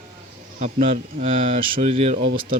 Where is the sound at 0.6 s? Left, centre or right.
Right.